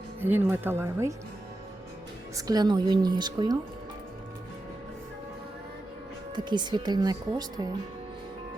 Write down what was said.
Він металевий, скляною ніжкою. Такий світильник коштує.